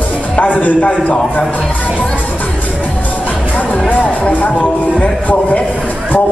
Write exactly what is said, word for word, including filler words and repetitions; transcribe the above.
ใต้สะดือเก้าสิบสองครับ ท่านแรกนะครับ พวงเพชร พวงเพชรพง